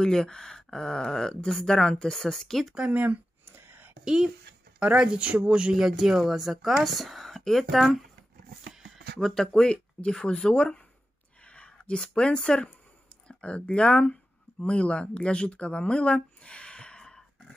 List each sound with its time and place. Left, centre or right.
0.0 s speech: centre
2.9 s speech: right
3.4 s a sound: right
4.0 s speech: right
5.8 s speech: centre
9.2 s speech: centre
11.4 s a sound: left
12.0 s speech: left